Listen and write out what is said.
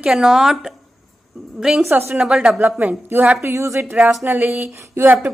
Cannot bring sustainable development. You have to use it rationally, you have to